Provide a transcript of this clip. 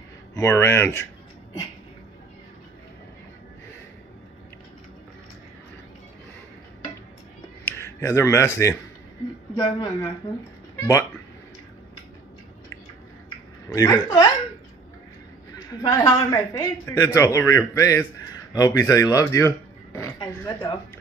More ranch. Yeah, they're messy. Definitely messy. But you can. It's probably all over my face. It's all over your face. I hope he said he loved you. I said though.